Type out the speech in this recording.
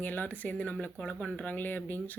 எல்லாரும் சேர்ந்து நம்மளை கொலை பண்ணுறாங்களே அப்படின்னு.